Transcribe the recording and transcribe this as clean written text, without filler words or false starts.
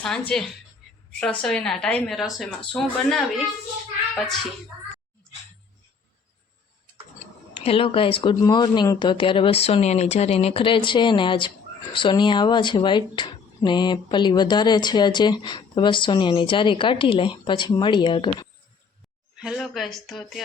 સાંજે રસોઈના ટાઈમે રસોઈમાં શું બનાવી પછી. Hello guys, good morning. તો અત્યારે બસ સોનિયાની જારી નીકળે છે અને આજ સોનિયા આવા છે વ્હાઈટ ને પલી વધારે છે આજે. તો બસ સોનિયાની જારી કાઢી લે, પછી મળીએ આગળ. હેલો ગાઈસ, તો અત્યારે.